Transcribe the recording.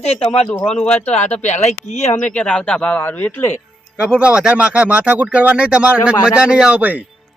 તે તમારે ડોહાનું હોય તો આ તો પહેલા કીએ અમે કે રાવતા ભાવ વાળું એટલે. કપૂરભા, વધારે માથાકૂટ કરવા નહીં તમારે, કેમ? નકર મજા નહીં આવે ભાઈ.